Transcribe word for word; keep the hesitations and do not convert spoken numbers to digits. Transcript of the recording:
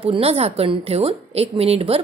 पुन्हा झाकण ठेवून एक मिनिटभर.